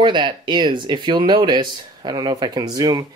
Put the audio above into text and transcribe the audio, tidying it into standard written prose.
For that is, if you'll notice, I don't know if I can zoom.